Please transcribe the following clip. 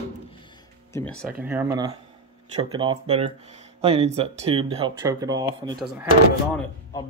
Give me a second here. I'm gonna choke it off better. I think it needs that tube to help choke it off, and it doesn't have that on it.